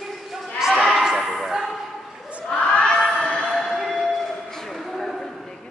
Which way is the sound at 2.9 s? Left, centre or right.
Centre.